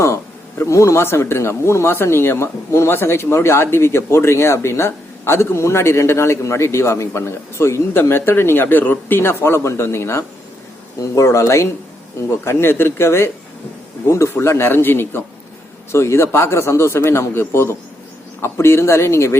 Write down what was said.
3 மாதம் விட்டுருங்க. 3 மாதம் நீங்கள் 3 மாதம் கழிச்சு மறுபடியும் ஆர்டிவிக்கு போடுறீங்க அப்படின்னா அதுக்கு முன்னாடி 2 நாளைக்கு முன்னாடி டிவார்மிங் பண்ணுங்க. ஸோ இந்த மெத்தடை நீங்கள் அப்படியே ரொட்டீனாக ஃபாலோ பண்ணிட்டு வந்தீங்கன்னா உங்களோட லைன் உங்கள் கண் எதிர்க்கவே கூண்டு ஃபுல்லாக நிறைஞ்சி நிற்கும். ஸோ இதை பார்க்குற சந்தோஷமே நமக்கு போதும். அப்படி இருந்தாலே நீங்கள்.